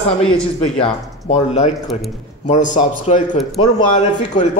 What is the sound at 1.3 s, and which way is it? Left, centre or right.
A man's voice, left.